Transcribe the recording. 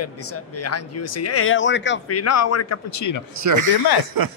behind you and say, hey, I want a coffee. No, I want a cappuccino. Sure. It'll be a mess.